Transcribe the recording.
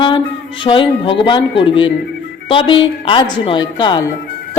স্বয়ং ভগবান করবেন, তবে আজ নয়, কাল।